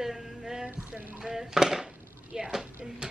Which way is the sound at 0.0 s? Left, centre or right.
Right.